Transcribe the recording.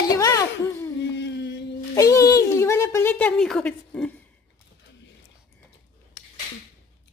Le va. Ay, ay, ay, le va la paleta, amigos.